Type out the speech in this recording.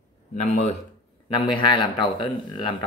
50, 52 làm trầu tới làm.